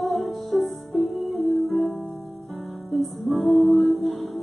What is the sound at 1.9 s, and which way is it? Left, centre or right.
Music, left.